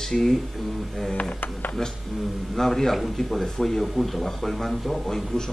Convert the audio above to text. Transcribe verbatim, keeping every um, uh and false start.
Si eh, no, es, no habría algún tipo de fuelle oculto bajo el manto o incluso.